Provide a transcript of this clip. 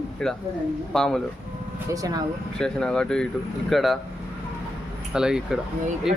ఇక్కడ పాములు, శేషనాగు. శేషనాగు అటు ఇటు, ఇక్కడ, అలాగే ఇక్కడ. ఈ.